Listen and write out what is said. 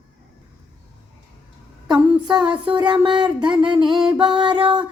ಕಂಸಾಸುರಮರ್ದನನೇ ಬಾರೋ.